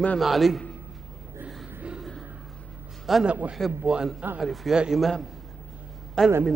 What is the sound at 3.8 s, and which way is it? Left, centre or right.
Speech, centre.